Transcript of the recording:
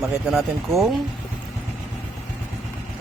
Makita natin kung